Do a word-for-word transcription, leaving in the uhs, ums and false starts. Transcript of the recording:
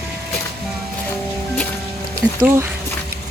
Ito.